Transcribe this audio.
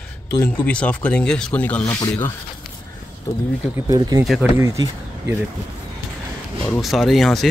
तो इनको भी साफ़ करेंगे, इसको निकालना पड़ेगा। तो बीवी क्योंकि पेड़ के नीचे खड़ी हुई थी, ये देखो, और वो सारे यहाँ से।